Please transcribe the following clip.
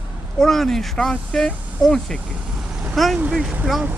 Oranienstraße 18. Heinrichplatz.